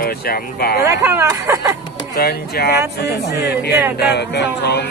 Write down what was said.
想法。有在看吗？增加知识，变得更聪。